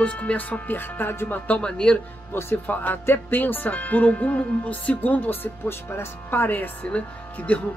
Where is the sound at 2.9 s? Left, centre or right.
Left.